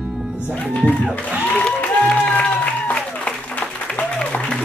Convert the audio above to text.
Zach.